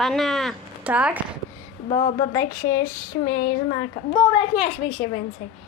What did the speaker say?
Pana, Tak? Bo Bobek się śmieje z Marka. Bobek, nie śmiej się więcej.